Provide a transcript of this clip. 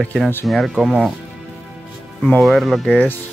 Les quiero enseñar cómo mover lo que es.